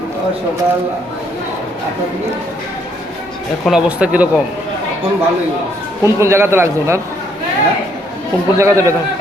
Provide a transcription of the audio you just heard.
সকাল 8টার দিকে। এখন অবস্থা কীরকম? এখন ভালোই। কোন কোন জায়গাতে লাগছে ওনার? হ্যাঁ? কোন কোন জায়গাতে ব্যথা?